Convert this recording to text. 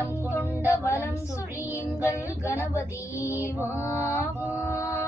கொண்ட வலம் சுழியுங்கள் கணபதியே வா வா.